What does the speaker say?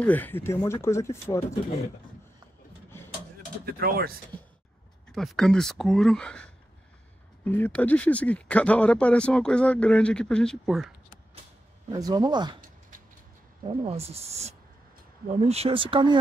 Ver. E tem um monte de coisa aqui fora também. Put the drawers. Tá ficando escuro. E tá difícil aqui. Cada hora aparece uma coisa grande aqui pra gente pôr. Mas vamos lá. É nós. Vamos encher esse caminhão.